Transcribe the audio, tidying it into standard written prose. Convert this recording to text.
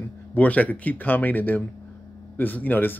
Borshak could keep coming, and then this, you know, this